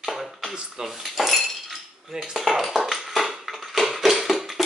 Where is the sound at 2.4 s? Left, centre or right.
Centre.